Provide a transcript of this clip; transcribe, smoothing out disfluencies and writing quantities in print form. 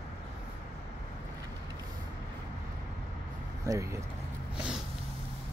There he is.